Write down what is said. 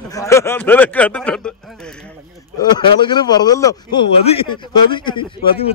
അണ്ണനെ കണ്ടിട്ടുണ്ട്. ആളെങ്കിലും പറഞ്ഞല്ലോ. ഓ, മതി മതി മതി.